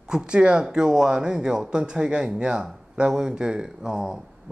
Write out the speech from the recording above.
국제학교와는 이제 어떤 차이가 있냐라고 이제